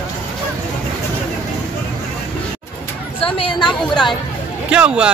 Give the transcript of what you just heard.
Sir मेरा नाम उमरा है। क्या हुआ?